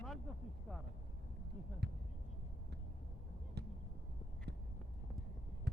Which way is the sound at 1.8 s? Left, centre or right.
Right.